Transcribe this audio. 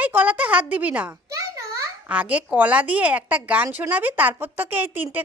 এই কলাতে হাত দিবি না। কেন? আগে কলা দিয়ে একটা গান শোনাবি, তারপর তোকে এই তিনটে।